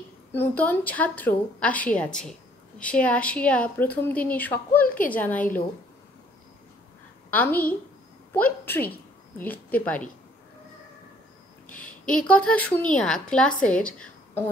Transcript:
নূতন ছাত্র আসিয়াছে। সে আসিয়া প্রথম দিনই সকলকে জানাইল, আমি পোয়েট্রি লিখতে পারি। এ কথা শুনিয়া ক্লাসের